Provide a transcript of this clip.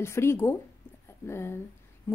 الفريغو.